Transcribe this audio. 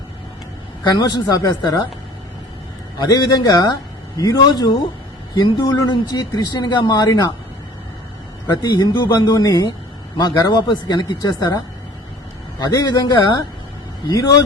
Conversions ఆపేస్తారా? అదేవిధంగా ఈరోజు హిందువుల నుంచి క్రిస్టియన్గా మారిన ప్రతి హిందూ బంధువుని మా గర్వాపస్కి వెనక్కి ఇచ్చేస్తారా? అదేవిధంగా ఈరోజు.